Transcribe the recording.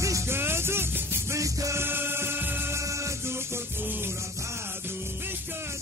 Brincando, brincando, corpo lavado. Brincando.